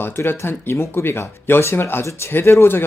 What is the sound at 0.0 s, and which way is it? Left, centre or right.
Speech, left.